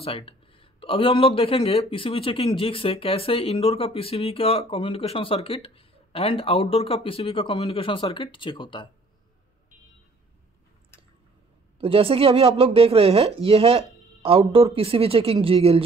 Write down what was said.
Side. तो अभी हम लोग देखेंगे PCB checking zig से कैसे इंडोर का पीसीबी का communication circuit and outdoor का पीसीबी का communication circuit check होता है। तो जैसे कि अभी आप लोग देख रहे हैं, ये है outdoor PCB checking jig.